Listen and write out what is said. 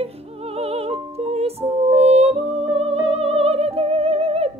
Hatte, so war.